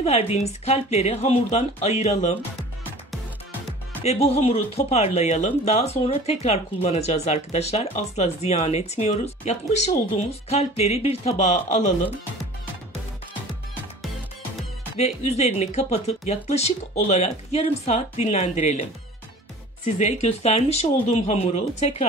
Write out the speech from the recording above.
Verdiğimiz kalpleri hamurdan ayıralım. Ve bu hamuru toparlayalım. Daha sonra tekrar kullanacağız arkadaşlar. Asla ziyan etmiyoruz. Yapmış olduğumuz kalpleri bir tabağa alalım. Ve üzerini kapatıp yaklaşık olarak yarım saat dinlendirelim. Size göstermiş olduğum hamuru tekrar